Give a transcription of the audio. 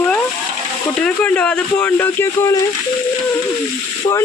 കുട്ടീനെ കൊണ്ടുപോകാതെ പോണ്ടോക്കിയോക്കോള്.